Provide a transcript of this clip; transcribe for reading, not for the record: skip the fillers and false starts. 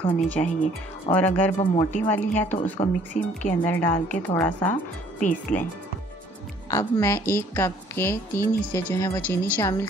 होनी चाहिए और अगर वो मोटी वाली है तो उसको मिक्सी के अंदर डाल के थोड़ा सा पीस लें। अब मैं 1 कप के 3 हिस्से जो हैं वो चीनी शामिल।